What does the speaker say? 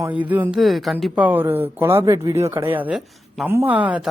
இது வந்து கண்டிப்பாக ஒரு கொலாபரேட் வீடியோ கிடையாது. நம்ம.